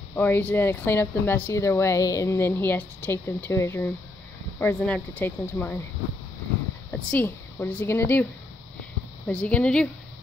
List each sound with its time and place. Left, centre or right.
0.1 s speech: centre
6.9 s speech: centre
9.3 s speech: centre